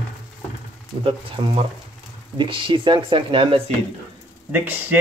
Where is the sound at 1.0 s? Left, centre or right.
Centre.